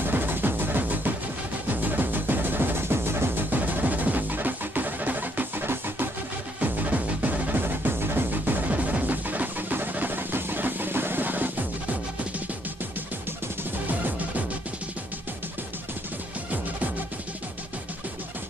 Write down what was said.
(no speech)